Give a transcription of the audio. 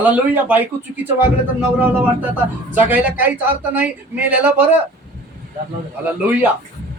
Hallelujah. बायको चुकीचं वागलं तर नवऱ्याला वाटतं आता जगायला काहीच अर्थ नाही, मेलेला बरं. हालेलुया.